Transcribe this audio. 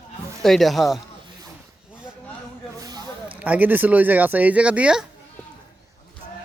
এইটা হ্যাঁ, আগে দিছিল ওই জায়গা। আচ্ছা, এই জায়গা দিয়ে।